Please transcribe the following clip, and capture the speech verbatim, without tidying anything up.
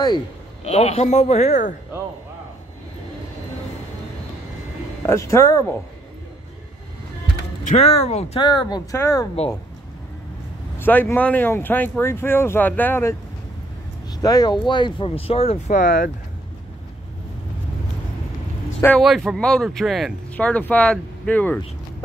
Hey, don't come over here. Oh, wow. That's terrible. Terrible, terrible, terrible. Save money on tank refills? I doubt it. Stay away from certified. Stay away from Motor Trend, certified viewers.